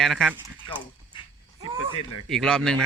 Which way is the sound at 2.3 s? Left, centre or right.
Centre.